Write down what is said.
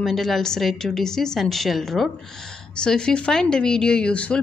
Ulcerative disease and shell rot. So if you find the video useful,